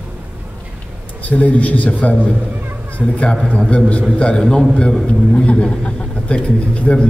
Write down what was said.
Se lei riuscisse a farmi, se le capita, un verme solitario, non per diminuire la tecnica chitarristica,